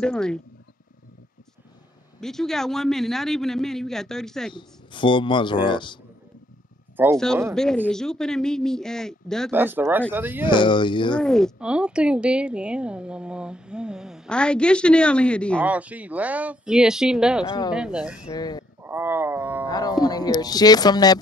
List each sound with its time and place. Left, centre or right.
0.0 s a woman's voice: centre
2.1 s a woman's voice: centre
4.6 s speech: centre
7.0 s speech: centre
7.5 s a woman's voice: centre
9.5 s speech: centre
10.4 s speech: centre
11.1 s a woman's voice: centre
15.6 s a woman's voice: centre
17.5 s speech: centre
17.7 s a woman's voice: centre
18.2 s speech: centre
18.8 s wild animals: centre
19.7 s music: centre